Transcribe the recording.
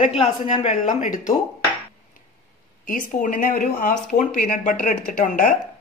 അര ഗ്ലാസ് ഞാൻ വെള്ളം എടുത്തു. ഈ സ്പൂണിനെ ഒരു half spoon peanut butter എടുത്തിട്ടുണ്ട്.